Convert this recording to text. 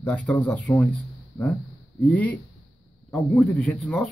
Das transações, né? E alguns dirigentes nossos